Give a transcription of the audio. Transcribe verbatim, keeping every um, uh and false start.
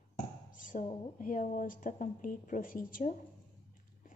So here was the complete procedure.